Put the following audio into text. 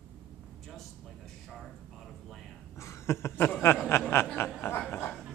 Just like a shark out of land.